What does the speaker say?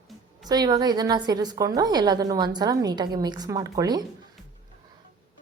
So ಇವಾಗ ಇದನ್ನು ಸೇರಿಸ್ಕೊಂಡು ಎಲ್ಲದನ್ನು ಒಂದ್ಸಲ ನೀಟಾಗಿ ಮಿಕ್ಸ್ ಮಾಡ್ಕೊಳ್ಳಿ.